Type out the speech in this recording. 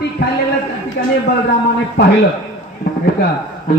खाल्लेलं त्या ठिकाणी बलरामाने पाहिलं, हे का? आणि.